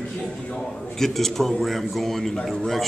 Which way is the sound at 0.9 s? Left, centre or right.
Centre.